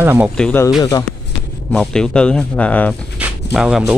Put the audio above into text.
Là 1,4 triệu bà con, 1,4 triệu là bao gồm đủ.